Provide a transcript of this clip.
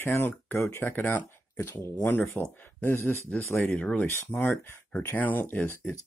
Channel. Go check it out. It's wonderful. This lady is really smart. Her channel is